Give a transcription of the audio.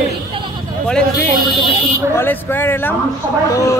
College street, college square এলাম। তো।